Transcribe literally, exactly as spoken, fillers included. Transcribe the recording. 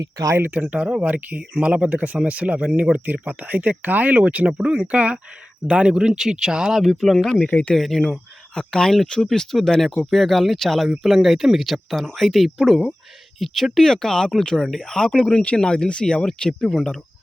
ఈ కాయలు తింటారో వారికి మలబద్ధక సమస్యలు అవన్నీ కూడా తీరిపోతాయి. అయితే కాయలు వచ్చినప్పుడు ఇంకా దాని గురించి చాలా విపులంగా మీకైతే నేను ఆ కాయలను చూపిస్తూ దాని యొక్క ఉపయోగాల్ని చాలా విపులంగా అయితే మీకు చెప్తాను. అయితే ఇప్పుడు ఈ చెట్టు యొక్క ఆకులు చూడండి. ఆకుల గురించి నాకు తెలిసి ఎవరు చెప్పి ఉండరు.